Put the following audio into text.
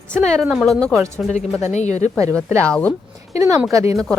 കുറച്ച് നേരം നമ്മളൊന്ന് കുഴച്ചുകൊണ്ടിരിക്കുമ്പോൾ തന്നെ ഈ ഒരു പരുവത്തിലാകും. ഇനി നമുക്കതിൽ നിന്ന്